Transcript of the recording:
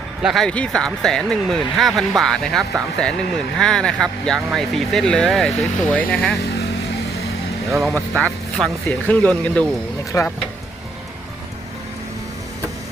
ราคาอยู่ที่ 315,000 บาทนะครับ 315,000นะครับยางใหม่สี่เส้นเลย สวยๆนะฮะ เดี๋ยวเราลองมาสตาร์ทฟังเสียงเครื่องยนต์กันดูนะครับ